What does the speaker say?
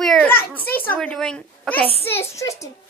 Can I say something? We're doing okay. This is Tristan.